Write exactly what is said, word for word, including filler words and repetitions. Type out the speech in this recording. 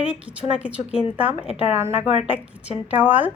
কিছু না কিছু কিনতাম। এটা রান্নাঘর একটা কিচেন টাওয়াল।